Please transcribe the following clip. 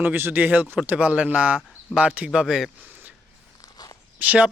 কোনো কিছু দিয়ে হেল্প করতে পারলেন না বা আর্থিকভাবে, সে।